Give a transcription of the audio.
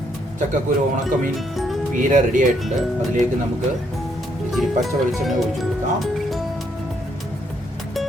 ചക്കക്കുരു ഉണക്കമീൻ പീര റെഡി ആയിട്ടുണ്ട്. അതിലേക്ക് നമുക്ക് ഇച്ചിരി പച്ച വെളിച്ചെണ്ണ ഒഴിച്ചു കൊടുക്കാം.